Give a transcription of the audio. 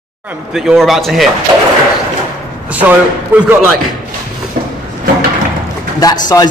Ramp that you're about to hit. So we've got like that size.